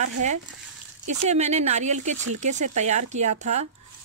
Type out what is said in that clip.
है। इसे मैंने नारियल के छिलके से तैयार किया था।